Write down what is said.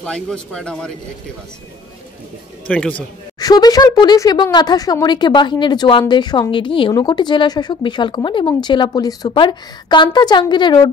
Flying squad আমার active আছে। Thank you sir. সুবিশাল পুলিশ এবং আধা সামরিক বাহিনীর জওয়ানদের সঙ্গে নিয়ে ঊনকোটি জেলা শাসক বিশাল কুমার এবং জেলা পুলিশ সুপার কান্তা জাঙ্গিরের রোড।